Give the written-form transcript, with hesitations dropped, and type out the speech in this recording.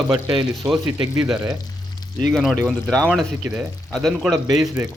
ಬಟ್ಟೆಯಲ್ಲಿ ಸೋಸಿ ತೆಗೆದಿದ್ದಾರೆ. ಈಗ ನೋಡಿ, ಒಂದು ದ್ರಾವಣ ಸಿಕ್ಕಿದೆ, ಅದನ್ನು ಕೂಡ ಬೇಯಿಸಬೇಕು.